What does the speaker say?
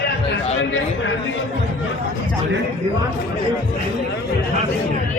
આરામ કરીએ.